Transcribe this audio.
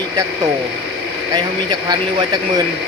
จักโต ไก่เฮามีจักพันหรือว่าจักหมื่น